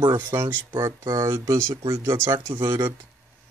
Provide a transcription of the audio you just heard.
Of things, but it basically gets activated.